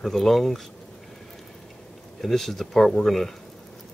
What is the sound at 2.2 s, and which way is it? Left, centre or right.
Speech, centre.